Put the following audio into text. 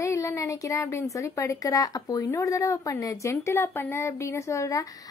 இல்லைன்னு நினைக்கிறேன் அப்படின்னு சொல்லி படுக்கிறா. அப்போ இன்னொரு தடவை பண்ணு, ஜென்டிலா பண்ணு அப்படின்னு சொல்றா.